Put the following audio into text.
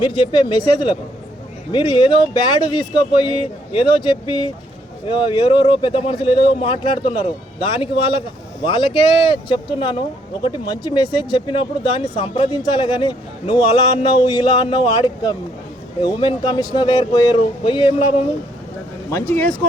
మీరు చెప్పే మెసేజ్లకు మీరు ఏదో బ్యాడ్ తీసుకుపోయి ఏదో చెప్పి ఎవరెవరో పెద్ద మనుషులు ఏదో మాట్లాడుతున్నారు. దానికి వాళ్ళకే చెప్తున్నాను, ఒకటి మంచి మెసేజ్ చెప్పినప్పుడు దాన్ని సంప్రదించాలి. కానీ నువ్వు అలా అన్నావు, ఇలా అన్నావు, ఆడి ఉమెన్ కమిషనర్ దగ్గరకు పోయారు, పోయి ఏం లాభము? మంచిగా వేసుకో.